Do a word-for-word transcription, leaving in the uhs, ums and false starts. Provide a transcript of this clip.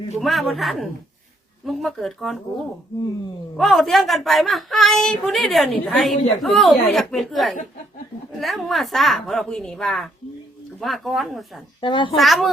กูมาบ่ทัน มึงมาเกิดก่อนกู เว่าเถียงกันไปมาให้ผู้นี้เดียวนี่ให้เออผู้อยากเป็นเอื้อย แล้วมึงมาซ่าเพราะเราผู้นี้ว่า กูมาก่อนว่าซั่น แต่ว่า สามมือ